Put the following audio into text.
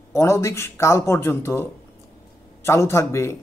অনধিক কাল পর্যন্ত চালু থাকবে।